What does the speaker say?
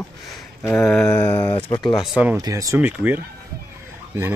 تبارك الله الصالون فيها simili cuir من هنا.